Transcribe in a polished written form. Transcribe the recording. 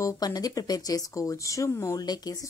Soap అన్నది prepare చేసుకోవచ్చు. Mould వేసి.